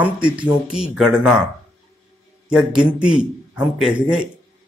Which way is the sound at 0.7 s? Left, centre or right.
Centre.